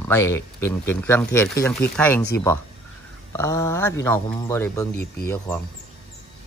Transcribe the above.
ไว้เป็นเครื่องเทศ คือจั่งพริกไทยจั่งซี้บ่ ป๊าด พี่น้อง ผมบ่ได้เบิ่งดีปลีเจ้าของ